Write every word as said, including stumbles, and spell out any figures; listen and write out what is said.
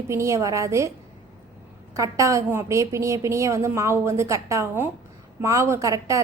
பிணிய வராது, கட்டாகும். அப்படியே பிணிய பிணிய வந்து மாவு வந்து கட்டாகும். மாவு கரெக்டாக.